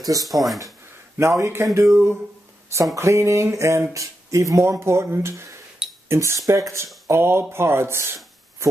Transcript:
At this point. Now you can do some cleaning and, even more important, inspect all parts.